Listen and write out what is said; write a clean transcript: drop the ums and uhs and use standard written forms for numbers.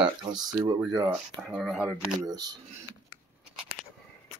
Let's see what we got. I don't know how to do this.